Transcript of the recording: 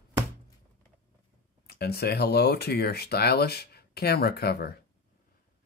And say hello to your stylish camera cover.